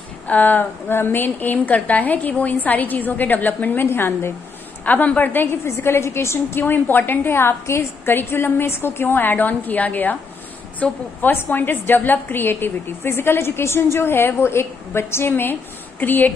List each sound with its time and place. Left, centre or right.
0.3 s a woman's voice: left
3.8 s a woman's voice: left
4.8 s a woman's voice: left
5.7 s a woman's voice: left